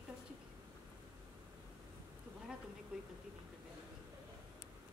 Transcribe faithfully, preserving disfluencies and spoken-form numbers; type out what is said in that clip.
कर चुकी हूँ, दोबारा तुम्हें कोई गलती नहीं करने दूंगी।